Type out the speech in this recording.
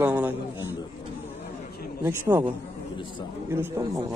Assalomu alaykum. 14. Nukusmi bu? Guliston. Gulistonmi bu?